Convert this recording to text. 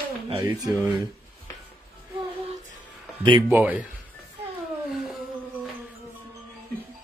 I eat you, mommy. Big boy.